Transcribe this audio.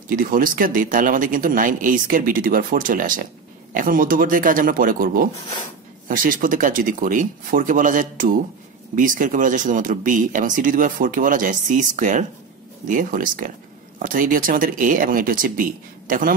যদি whole square দিই তাহলে আমাদের কিন্তু 9a square b to the power 4 চলে আসে। এখন মধ্যবর্তী কাজ আমরা পরে করব। শেষ পদের কাজ যদি করি, 4কে বলা যায় 2, বি স্কোয়ারকে বলা যায় শুধুমাত্র বি, এবং C to the পাওয়ার 4কে বলা যায় সি স্কোয়ার দিয়ে হোল স্কোয়ার। অর্থাৎ এটি হচ্ছে আমাদের এ এবং এটি হচ্ছে বি। এখন।